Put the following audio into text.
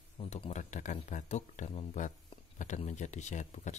Untuk meredakan batuk dan membuat badan menjadi sehat bugar.